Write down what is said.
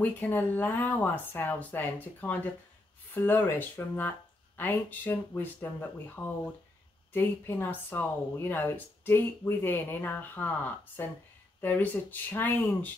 We can allow ourselves then to kind of flourish from that ancient wisdom that we hold deep in our soul. You know, it's deep within, in our hearts, and there is a change.